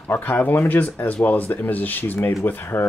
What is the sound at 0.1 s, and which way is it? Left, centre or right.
Speech, left.